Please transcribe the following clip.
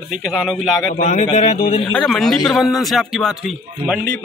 किसानों की लागत नहीं आगे करें 2 दिन की। अच्छा, मंडी प्रबंधन से आपकी बात हुई? मंडी।